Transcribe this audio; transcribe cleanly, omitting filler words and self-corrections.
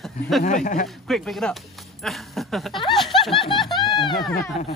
Quick, quick, pick it up.